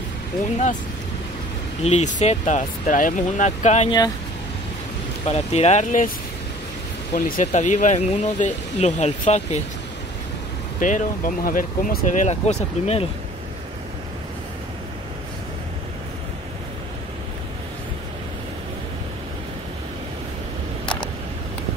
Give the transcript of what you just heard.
Unas lisetas. Traemos una caña para tirarles con liseta viva en uno de los alfaques. Pero vamos a ver cómo se ve la cosa primero.